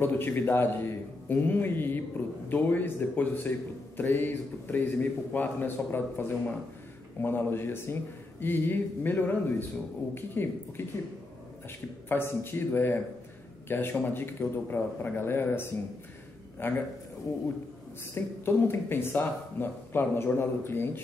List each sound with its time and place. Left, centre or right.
0.0 s a man's voice: left
12.1 s speech: left
18.1 s speech: left